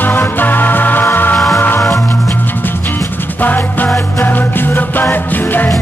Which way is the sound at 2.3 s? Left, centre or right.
Left.